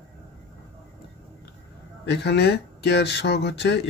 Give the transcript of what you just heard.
এখানে কে এর সহগ হচ্ছে।